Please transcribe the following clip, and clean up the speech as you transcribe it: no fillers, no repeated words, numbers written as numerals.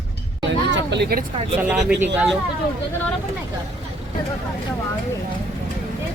चप्पल इकडेच. चला, आम्ही निघालो.